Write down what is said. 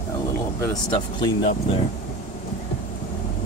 A little bit of stuff cleaned up there.